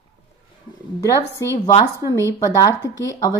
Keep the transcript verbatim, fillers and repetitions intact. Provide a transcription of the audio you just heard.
द्रव से वाष्प में पदार्थ के।